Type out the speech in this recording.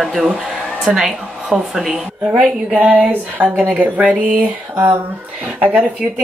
Do tonight, hopefully. All right, you guys, I'm gonna get ready. I got a few things.